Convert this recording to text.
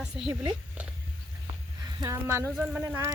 আছেহি বুলি। মানুহজন মানে নাই।